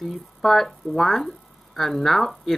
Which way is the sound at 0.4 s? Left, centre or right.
Centre.